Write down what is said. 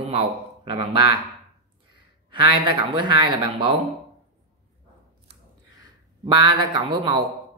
1 là bằng 3. 2 ta cộng với 2 là bằng 4. 3 ta cộng với 1.